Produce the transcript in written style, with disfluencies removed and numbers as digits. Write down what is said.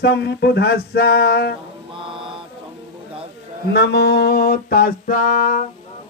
Sambuddhassa. Namo tassa.